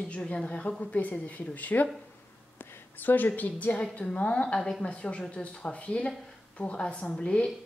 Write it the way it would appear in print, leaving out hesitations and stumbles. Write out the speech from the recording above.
Je viendrai recouper ces effilochures. Soit je pique directement avec ma surjeteuse 3 fils pour assembler